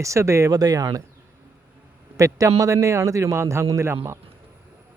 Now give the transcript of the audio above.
ദേശദേവതയാണ്. പെറ്റമ്മ തന്നെയാണ് തിരുമാന്ധാംകുന്നിലമ്മ.